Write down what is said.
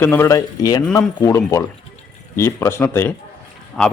ക്കുന്നവരുടെ എണ്ണം കൂടുമ്പോൾ ഈ പ്രശ്നത്തെ.